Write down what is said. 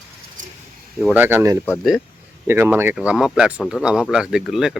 ఈ ఉడా కాలనీ వెళ్ళిపోద్ది. ఇక్కడ మనకి ఇక్కడ రమా ప్లాట్స్ ఉంటారు. రమా ప్లాట్స్ దగ్గరలో ఇక్కడ.